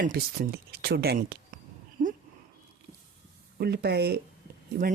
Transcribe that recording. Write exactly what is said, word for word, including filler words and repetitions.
అనిపిస్తుంది చూడ్డానికి. ఉల్లిపాయ ఇవన్నీ.